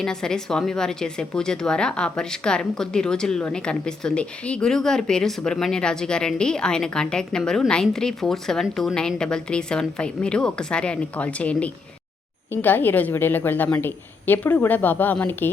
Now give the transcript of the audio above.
అయినా సరే స్వామివారు చేసే పూజ ద్వారా ఆ పరిష్కారం కొద్ది రోజుల్లోనే కనిపిస్తుంది. ఈ గురువు గారి పేరు సుబ్రహ్మణ్యరాజు గారండి. ఆయన కాంటాక్ట్ నెంబరు 9347293375. మీరు ఒకసారి ఆయన్ని కాల్ చేయండి. ఇంకా ఈరోజు వీడియోలోకి వెళ్దామండి. ఎప్పుడు కూడా బాబా మనకి